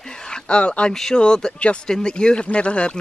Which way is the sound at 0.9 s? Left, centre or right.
Centre.